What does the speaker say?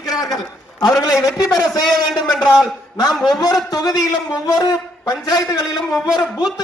அவர்களை வெற்றி பெற செய்ய வேண்டும் என்றால் நாம் ஒவ்வொரு தொகுதியிலும், ஒவ்வொரு பஞ்சாயத்துகளிலும், ஒவ்வொரு பூத்து.